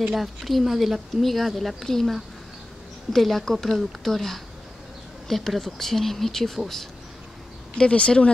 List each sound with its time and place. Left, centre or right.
0.0 s speech: centre
7.7 s speech: left